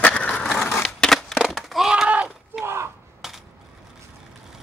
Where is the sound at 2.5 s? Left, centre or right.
Right.